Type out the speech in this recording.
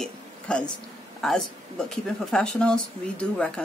Because as bookkeeping professionals, we do